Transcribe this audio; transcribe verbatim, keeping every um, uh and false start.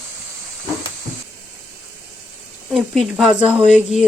পিঠ ভাজা হয়ে গিয়ে।